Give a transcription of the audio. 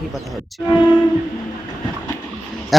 পাতা হচ্ছে।